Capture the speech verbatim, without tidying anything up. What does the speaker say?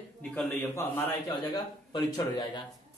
निकल रही है, हमको हमारा क्या हो जाएगा, परीक्षण हो जाएगा।